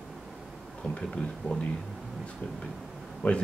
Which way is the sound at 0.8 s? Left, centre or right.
Centre.